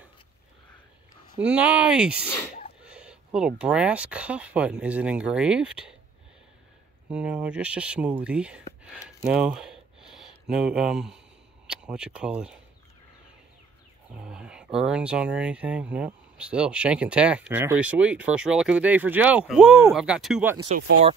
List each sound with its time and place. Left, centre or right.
1.4 s speech: centre
2.2 s speech: centre
2.8 s speech: centre
7.1 s speech: centre
8.6 s a sound: centre
11.6 s speech: centre
14.2 s speech: centre
20.6 s speech: right